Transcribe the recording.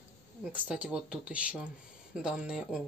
Кстати, вот тут еще данные о